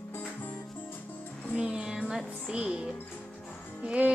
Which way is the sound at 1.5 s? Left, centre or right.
Centre.